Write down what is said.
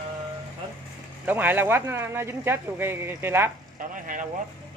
Đúng rồi, la quết nó dính chết vô cây láp. Tao nói hai la quết.